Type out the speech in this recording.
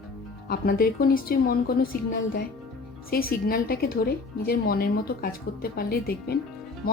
আপনাদেরকেও নিশ্চয়ই মন কোনো সিগন্যাল দেয়, সেই সিগন্যালটাকে ধরে নিজের মনের মতো কাজ করতে পারলেই দেখবেন।